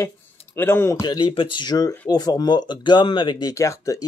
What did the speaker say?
Et donc, les petits jeux au format gomme avec des cartes.